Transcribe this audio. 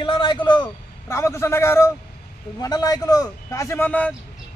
జిల్లా నాయకులు రామకృష్ణ గారు, మండల నాయకులు కాసిమన్న,